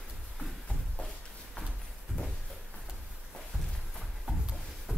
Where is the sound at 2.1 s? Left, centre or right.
Left.